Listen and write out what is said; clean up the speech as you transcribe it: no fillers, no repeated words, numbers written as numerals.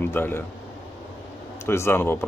Далее. То есть заново.